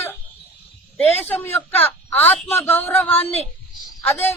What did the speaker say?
దేశం యొక్క ఆత్మ గౌరవాన్ని అదే.